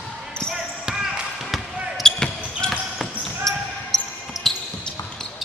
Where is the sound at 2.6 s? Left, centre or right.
Centre.